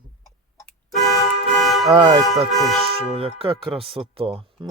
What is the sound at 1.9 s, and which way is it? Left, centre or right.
Speech, right.